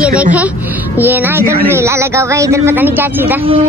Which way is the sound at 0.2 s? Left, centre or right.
Centre.